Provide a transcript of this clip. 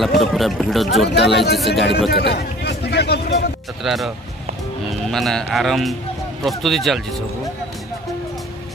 ପରେ ପୁରା ଭିଡ଼ ଜୋରଦାର ଲାଗିଛି ସେ ଗାଡ଼ି ପାଖରେ। ଯାତ୍ରାର ମାନେ ଆରମ୍ଭ ପ୍ରସ୍ତୁତି ଚାଲିଛି ସବୁ।